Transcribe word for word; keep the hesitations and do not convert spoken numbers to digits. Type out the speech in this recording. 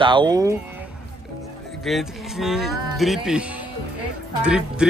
Чао! Гледайте какви дрипи. Дрип, дрип.